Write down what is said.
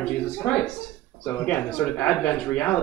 Jesus Christ. So again, the sort of Advent reality.